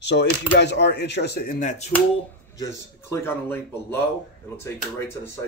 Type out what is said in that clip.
So if you guys are interested in that tool, just click on the link below. It'll take you right to the site.